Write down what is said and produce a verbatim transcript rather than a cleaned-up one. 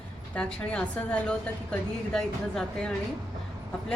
त्या क्षणी असं झालं होतं की कधी एकदा इथं जाते आणि आपल्या.